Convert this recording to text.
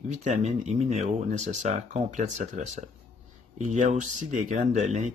Vitamines et minéraux nécessaires complètent cette recette. Il y a aussi des graines de lin.